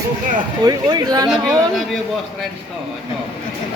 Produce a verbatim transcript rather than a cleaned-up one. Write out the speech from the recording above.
Uy, uy, sana I love you, I all. love you, Boss Renz to. Ito.